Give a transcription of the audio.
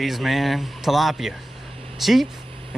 Man, tilapia. Cheap.